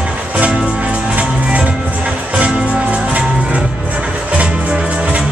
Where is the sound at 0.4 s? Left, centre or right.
Right.